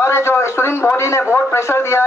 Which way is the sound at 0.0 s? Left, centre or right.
Left.